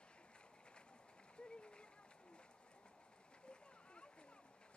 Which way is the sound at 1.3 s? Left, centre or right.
Left.